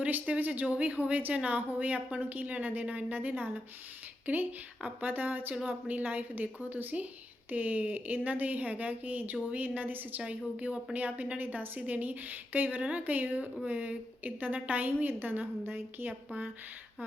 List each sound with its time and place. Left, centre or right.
0.0 s speech: right
10.2 s a woman's voice: right